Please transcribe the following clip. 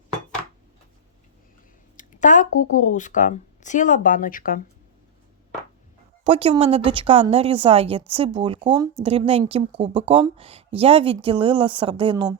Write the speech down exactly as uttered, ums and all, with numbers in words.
Та кукурузка, ціла баночка. Поки в мене дочка нарізає цибульку дрібненьким кубиком, я відділила сардину.